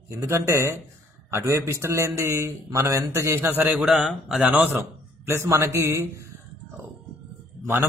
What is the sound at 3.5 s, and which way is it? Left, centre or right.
Speech, right.